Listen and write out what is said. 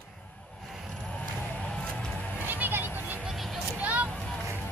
Hindi may galikod-likod ni Jong Jong.